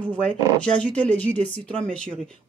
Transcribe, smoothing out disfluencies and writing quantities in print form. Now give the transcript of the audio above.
Vous voyez, j'ai ajouté le jus de citron, mes chéris.